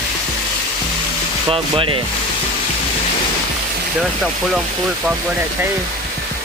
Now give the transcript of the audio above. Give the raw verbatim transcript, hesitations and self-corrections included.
પગ બળે દોસ્તો, ફૂલો ફૂલ પગ બળે છે.